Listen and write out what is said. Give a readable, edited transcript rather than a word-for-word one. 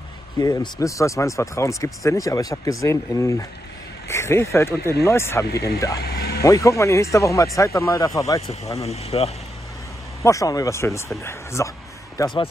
Hier im Smyths Toys meines Vertrauens gibt es den nicht, aber ich habe gesehen, in Krefeld und in Neuss haben die den da. Und ich gucke mal die nächste Woche mal Zeit, dann mal da vorbeizufahren. Und ja, mal schauen, ob ich was Schönes finde. So, das war's.